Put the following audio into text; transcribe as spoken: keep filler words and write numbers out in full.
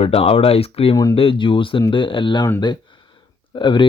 കേട്ടോ. അവിടെ ഐസ്ക്രീമുണ്ട്, ജ്യൂസ് ഉണ്ട്, എല്ലാം ഉണ്ട്. അവർ.